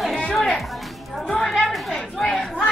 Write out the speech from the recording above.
Shoot it! Do it everything! Do it!